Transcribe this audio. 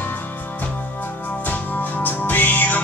To be the